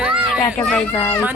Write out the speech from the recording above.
Tata, bye bye.